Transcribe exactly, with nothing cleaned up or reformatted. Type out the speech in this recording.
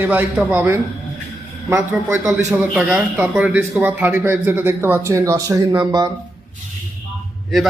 এই বাইকটা পাবেন মাত্র পঁয়তাল্লিশ হাজার টাকা। তারপরে discover thirty five যেটা দেখতে পাচ্ছেন, রাজশাহীর নাম্বার। এই।